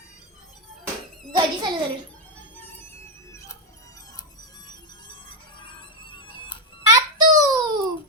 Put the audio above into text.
गाडी चालू झालं. आतू.